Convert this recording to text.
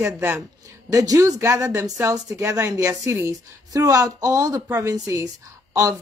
Them. The Jews gathered themselves together in their cities throughout all the provinces of